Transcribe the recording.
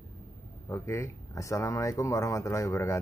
Oke, assalamualaikum warahmatullahi wabarakatuh.